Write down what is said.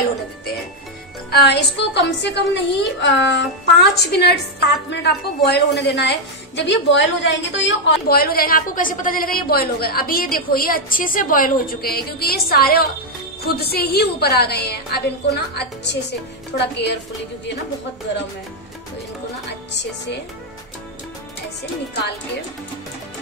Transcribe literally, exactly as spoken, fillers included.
होने देते हैं। आ, इसको कम से कम नहीं पाँच मिनट सात मिनट आपको बॉयल होने देना है। जब ये बॉयल हो जाएंगे तो ये बॉयल हो जाएंगे, आपको कैसे पता चलेगा ये बॉयल हो गए? अभी ये देखो ये अच्छे से बॉयल हो चुके हैं क्योंकि ये सारे खुद से ही ऊपर आ गए हैं। अब इनको ना अच्छे से थोड़ा केयरफुली, क्योंकि ये ना बहुत गर्म है, तो इनको ना अच्छे से ऐसे निकाल के।